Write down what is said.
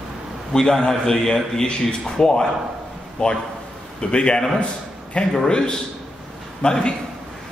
We don't have the issues quite like the big animals, kangaroos, maybe.